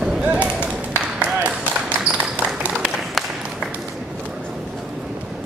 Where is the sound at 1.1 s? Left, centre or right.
Centre.